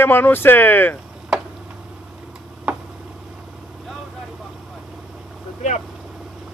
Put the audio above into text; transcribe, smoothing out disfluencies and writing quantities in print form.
Mă, nu se... Se dreaptă.